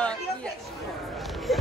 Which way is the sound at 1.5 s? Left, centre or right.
Centre.